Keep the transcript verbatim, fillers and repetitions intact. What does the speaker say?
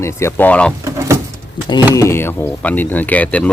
นี่เสียปอเรา นี่โอ้โหปันนินแกเต็ม